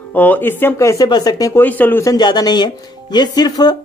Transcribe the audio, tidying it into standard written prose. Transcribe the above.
और इससे हम कैसे बच सकते हैं, कोई सोल्यूशन ज़्यादा नहीं है। ये सिर्फ